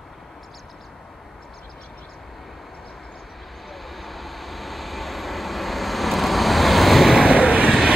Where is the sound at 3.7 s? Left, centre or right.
Centre.